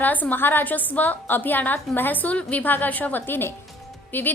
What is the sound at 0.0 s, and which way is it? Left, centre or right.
A woman's voice, left.